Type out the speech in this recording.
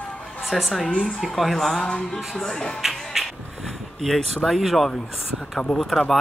Acessa aí e corre lá e é isso daí. E é isso daí, jovens. Acabou o trabalho.